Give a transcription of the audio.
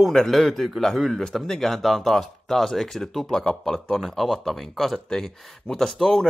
Löytyy kyllä hyllystä. Mitenköhän tää on taas eksynyt tuplakappale tonne avattaviin kasetteihin. Mutta Stoner.